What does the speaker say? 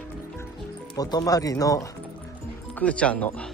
お泊まりのくーちゃんの。